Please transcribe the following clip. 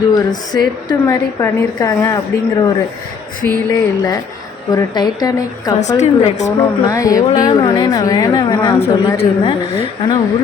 இது ஒரு செட்டு மாதிரி பண்ணியிருக்காங்க அப்படிங்கிற ஒரு ஃபீலே இல்லை. ஒரு டைட்டானிக் கப்பலுக்குள்ளே போனோம்னா எப்படி ஒரு நான் வேணாம் வேணாம்னு சொல்லிட்டு இருந்தேன். ஆனால்.